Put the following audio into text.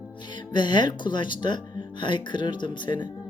Ve her kulaçta haykırırdım seni.